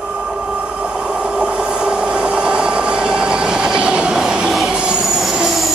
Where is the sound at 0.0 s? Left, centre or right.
Right.